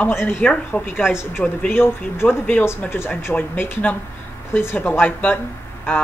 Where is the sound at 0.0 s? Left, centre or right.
Left.